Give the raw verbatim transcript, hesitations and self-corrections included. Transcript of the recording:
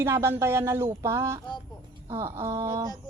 Binabantayan na lupa. Opo. Oo.